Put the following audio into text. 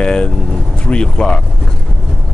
And 3 o'clock.